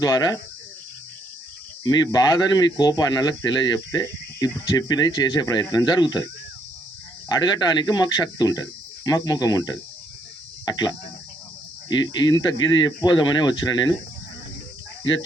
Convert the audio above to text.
ద్వారా మీ బాధని, మీ కోపాన్ని వాళ్ళకి తెలియజెప్తే ఇప్పుడు చెప్పినవి చేసే ప్రయత్నం జరుగుతుంది. అడగటానికి మాకు శక్తి ఉంటుంది, మాకు ముఖం ఉంటుంది. అట్లా ఇంత గిది చెప్పోదామనే వచ్చిన నేను. ఇక.